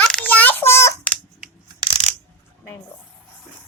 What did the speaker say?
Mango.